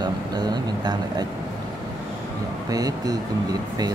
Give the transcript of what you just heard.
M2 ហ្នឹងយើងតាមដោយ x រយៈពេលគឺគម្លាតពេល។